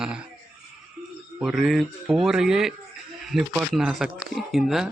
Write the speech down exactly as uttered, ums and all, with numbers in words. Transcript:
ஒரு போரையே நிப்பாட்டின சக்தி இந்த.